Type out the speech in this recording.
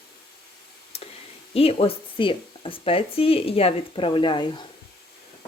І ось ці спеції я відправляю.